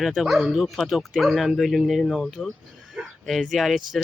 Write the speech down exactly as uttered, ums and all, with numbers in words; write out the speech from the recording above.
Arada bulunduğu padok denilen bölümlerin olduğu e, ziyaretçilere.